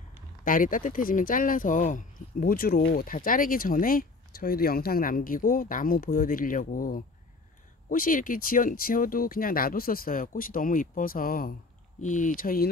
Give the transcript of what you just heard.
날이 따뜻해지면 잘라서 모주로 다 자르기 전에 저희도 영상 남기고 나무 보여드리려고. 꽃이 이렇게 지어도 그냥 놔뒀었어요. 꽃이 너무 이뻐서. 이 저희.